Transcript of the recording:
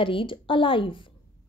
Buried alive.